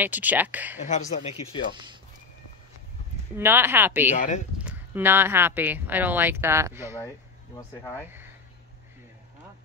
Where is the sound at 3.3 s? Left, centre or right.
Centre.